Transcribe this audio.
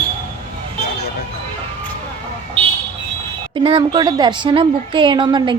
പിന്നെ നമുക്കിവിടെ ദർശനം ബുക്ക് ചെയ്യണമെന്നുണ്ടെങ്കിൽ.